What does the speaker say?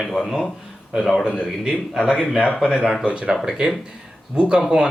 1 రావడం జరిగింది. అలాగే మ్యాప్ అనే దాంట్లో వచ్చేటప్పటికి భూకంపం.